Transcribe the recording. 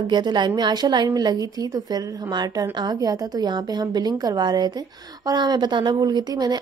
गए थे लाइन में, आयशा लाइन में लगी थी, तो फिर हमारा टर्न आ गया था। तो यहाँ पे हम बिलिंग करवा रहे थे। और हाँ, मैं बताना भूल गई थी, मैंने।